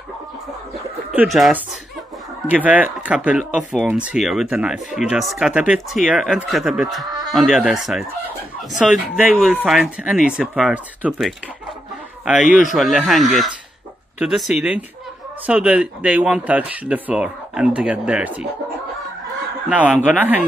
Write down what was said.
to just give a couple of wounds here with the knife. You just cut a bit here and cut a bit on the other side, so they will find an easy part to pick. I usually hang it to the ceiling so that they won't touch the floor and get dirty. Now I'm gonna hang